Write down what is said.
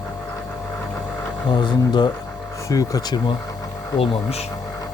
Ağzında suyu kaçırma olmamış.